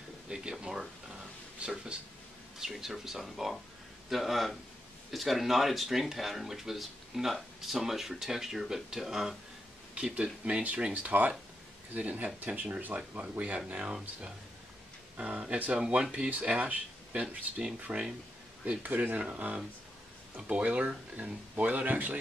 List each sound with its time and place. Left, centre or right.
0.3 s a sound: centre
1.9 s speech: centre
2.6 s speech: centre
9.9 s speech: right
13.7 s speech: right
15.1 s speech: right